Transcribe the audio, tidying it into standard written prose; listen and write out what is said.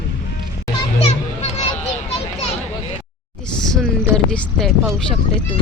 किती सुंदर दिसतंय, पाहू शकताय तुम्ही.